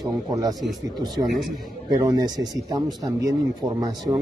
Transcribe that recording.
Con las instituciones, pero necesitamos también información.